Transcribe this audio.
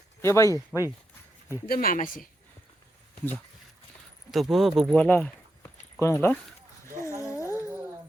ये बाई, ये बाई. जो मामाशी. जा तो बबू आला. कोणाला?